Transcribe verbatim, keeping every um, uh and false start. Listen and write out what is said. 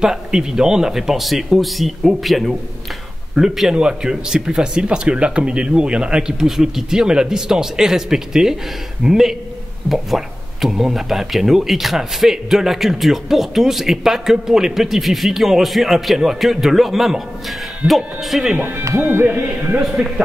Pas évident, on avait pensé aussi au piano. Le piano à queue, c'est plus facile parce que là, comme il est lourd, il y en a un qui pousse, l'autre qui tire, mais la distance est respectée. Mais bon, voilà, tout le monde n'a pas un piano. Écrin fait de la culture pour tous et pas que pour les petits fifis qui ont reçu un piano à queue de leur maman. Donc, suivez-moi, vous verrez le spectacle.